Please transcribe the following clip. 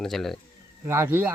ছেলে। লাঠি।